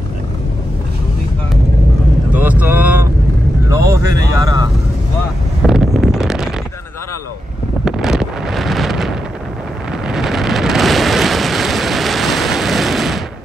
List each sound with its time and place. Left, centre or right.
2.3 s vehicle: centre
5.7 s wind noise: centre
7.8 s wind noise: centre
10.0 s a sound: centre